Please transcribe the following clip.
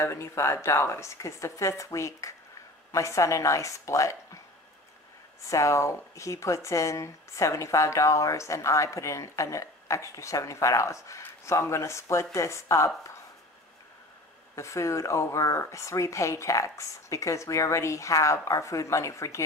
$75 because the fifth week my son and I split. So he puts in $75 and I put in an extra $75. So I'm going to split this up, the food, over 3 paychecks because we already have our food money for June.